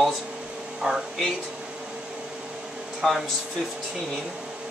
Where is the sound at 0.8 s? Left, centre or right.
Centre.